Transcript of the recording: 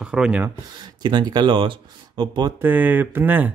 χρόνια και ήταν και καλός. Οπότε, ναι.